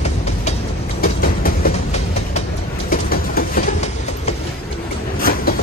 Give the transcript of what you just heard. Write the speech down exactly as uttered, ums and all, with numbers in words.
(no speech)